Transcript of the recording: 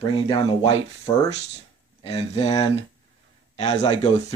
Bringing down the white first, and then as I go